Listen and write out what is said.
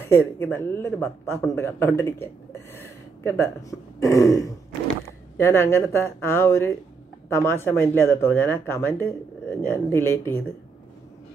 എനിക്ക് നല്ലൊരു ഭർത്താവുണ്ട് കണ്ടോണ്ടിരിക്കാൻ കേട്ടോ. ഞാൻ അങ്ങനത്തെ ആ ഒരു തമാശ മൈൻഡിലേ അതെടുത്തോളൂ. ഞാൻ ആ കമൻറ്റ് ഞാൻ ഡിലീറ്റ് ചെയ്ത്.